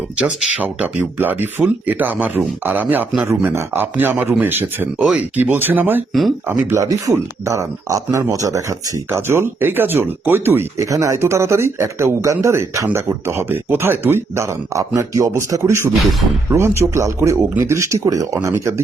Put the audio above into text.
Just shout up you bloody fool. এটা আমার room, আর আমি আপনার রুমে না, আপনি আমার রুমে এসেছেন। ওই কি বলছেন আমায়? আমি ব্লাডি ফুল? দাঁড়ান, আপনার মজা দেখাচ্ছি। কাজল, এই কাজল, কই তুই? এখানে আয় তো তাড়াতাড়ি, একটা উগান্ডারে ঠান্ডা করতে হবে। কোথায় তুই? দাঁড়ান, আপনার কি অবস্থা করি শুধু দেখুন। রোহান চোখ লাল করে অগ্নিদৃষ্টি করে অনামিকার দিকে।